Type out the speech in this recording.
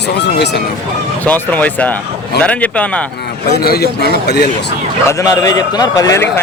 సంవత్సరం వయసు అన్న. సంవత్సరం వయసా? ధర అని చెప్పావన్నా? 16 చెప్తున్నా, 10,000 వస్తుంది. 16,000 చెప్తున్నారు, 10,000కి.